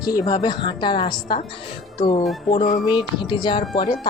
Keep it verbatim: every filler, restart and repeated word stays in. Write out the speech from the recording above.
এভাবে হাঁটা রাস্তা, তো পনেরো মিনিট হেঁটে যাওয়ার পরে।